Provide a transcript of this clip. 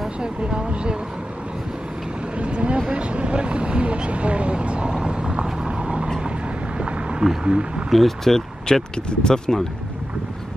Ще е голяма жега. През деня беше добре, като имаше боровец. Виж, четките цъфнали.